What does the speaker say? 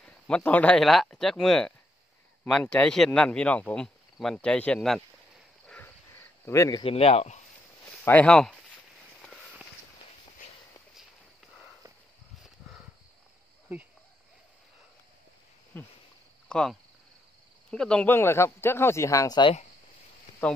มันต้องได้ละจักมื้อ มั่นใจเช่นนั้นพี่น้องผม มั่นใจเช่นนั้น ตะเว็นก็ขึ้นแล้ว ไปเฮา เฮ้ย ของ มันก็ต้องเบิ่งแหละครับ จักเฮาสิห่างไส